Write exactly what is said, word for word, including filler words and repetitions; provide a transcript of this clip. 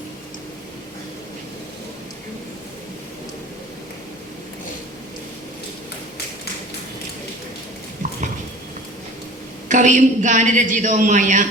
കവിയും ഗാനരചയിതാവുമായ.